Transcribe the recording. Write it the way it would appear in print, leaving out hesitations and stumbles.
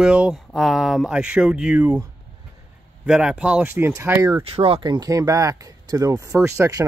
I showed you that I polished the entire truck and came back to the first section.